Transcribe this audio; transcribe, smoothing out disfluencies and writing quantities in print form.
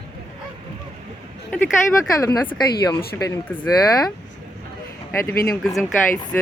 Hadi kay bakalım nasıl kayıyormuş benim kızım. Hadi benim kızım kaysın.